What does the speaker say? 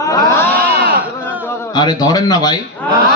আরে ধরেন না ভাই।